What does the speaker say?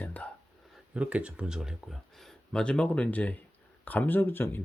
된다. 이렇게 좀 분석을 했고요. 마지막으로 이제 감성적.